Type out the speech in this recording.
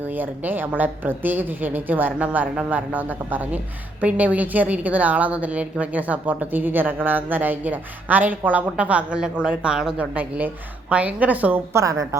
New ഇയറിന്റെ നമ്മളെ പ്രത്യേകിച്ച് ക്ഷണിച്ച് വരണം വരണം വരണം എന്നൊക്കെ പറഞ്ഞ്. പിന്നെ വീൽ ചെയറിൽ ഇരിക്കുന്ന ഒരാളാണെന്ന നിലയിൽ എനിക്ക് ഭയങ്കര സപ്പോർട്ട്. തിരിഞ്ഞിറങ്ങണം, അങ്ങനെ ഇങ്ങനെ. ആരെങ്കിലും കുളമുട്ട ഭാഗങ്ങളിലൊക്കെ ഉള്ളവർ കാണുന്നുണ്ടെങ്കിൽ ഭയങ്കര സൂപ്പറാണ് കേട്ടോ.